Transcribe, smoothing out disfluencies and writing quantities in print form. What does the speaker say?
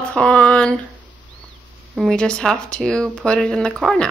On, and we just have to put it in the car now.